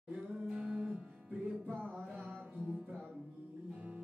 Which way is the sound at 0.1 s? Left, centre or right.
Centre.